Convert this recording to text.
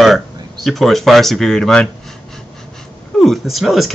Your pour is far superior to mine. Ooh, the smell is